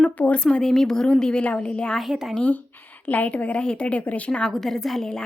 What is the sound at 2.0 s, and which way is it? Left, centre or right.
Speech, centre.